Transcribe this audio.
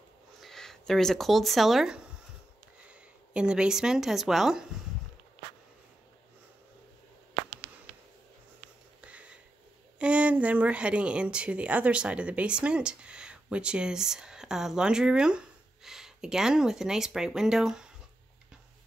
There is a cold cellar in the basement as well. And then we're heading into the other side of the basement, which is a laundry room, again with a nice bright window.